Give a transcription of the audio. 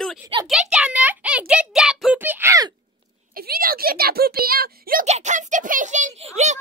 Now get down there and get that poopy out! If you don't get that poopy out, you'll get constipation.